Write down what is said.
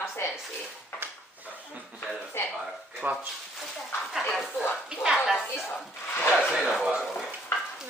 Sen siitä. Selvästi karkkeja. Katso. Ei kun tuo. Mitä tässä iso? Mitä siinä voisi olla?